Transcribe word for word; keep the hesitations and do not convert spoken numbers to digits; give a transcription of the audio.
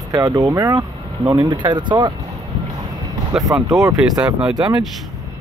Power door mirror, non-indicator type. Left front door appears to have no damage.